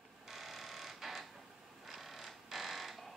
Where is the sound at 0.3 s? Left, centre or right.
Centre.